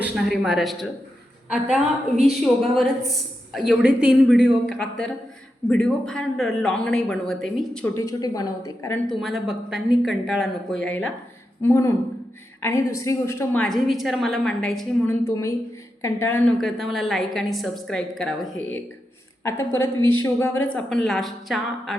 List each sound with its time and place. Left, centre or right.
0.0 s a man's voice: centre
4.6 s a man's voice: left
5.6 s a man's voice: centre
9.2 s a man's voice: centre
15.2 s a woman's voice: centre
19.8 s speech: left
20.2 s a woman's voice: centre